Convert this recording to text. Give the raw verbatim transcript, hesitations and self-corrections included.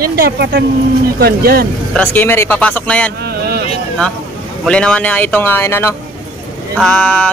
Yan dapat ang kwan dyan. Traskimmer, ipapasok na yan. No? Muli naman na itong uh, ano, ah.